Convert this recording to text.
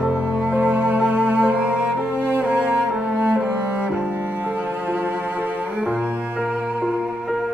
(no speech)